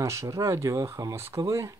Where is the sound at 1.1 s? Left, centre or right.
Right.